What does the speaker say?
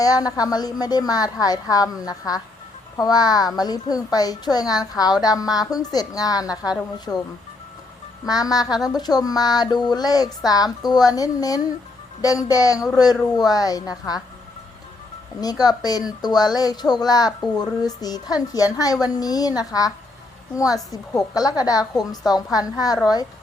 แล้วนะคะมะลิไม่ได้มาถ่ายทำนะคะ เพราะว่ามะลิเพิ่งไปช่วยงานขาวดำมาเพิ่งเสร็จงานนะคะท่านผู้ชม มามาค่ะท่านผู้ชมมาดูเลข 3 ตัวเน้นๆ แดงๆ รวยๆ นะคะ อันนี้ก็เป็นตัวเลขโชคลาภปู่ฤาษีท่านเขียนให้วันนี้นะคะ งวด 16 กรกฎาคม